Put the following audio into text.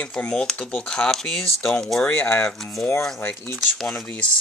For multiple copies, don't worry, I have more. Like each one of these